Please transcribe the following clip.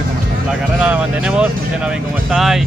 La carrera la mantenemos, funciona bien como está.